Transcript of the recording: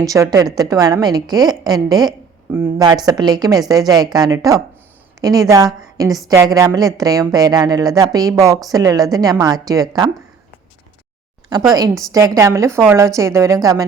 Screenshot എടുത്തിട്ട് വേണം എനിക്ക് എന്റെ വാട്സപ്പിലേക്ക് മെസ്സേജ് അയക്കാൻ കേട്ടോ. ഇനി ഇതാ ഇൻസ്റ്റാഗ്രാമിൽ ഇത്രയും പേരാണുള്ളത്. അപ്പോൾ ഈ ബോക്സിലുള്ളത് ഞാൻ മാറ്റി വെക്കാം. അപ്പോൾ ഇൻസ്റ്റാഗ്രാമിൽ ഫോളോ ചെയ്തവരും കമൻറ്റ്.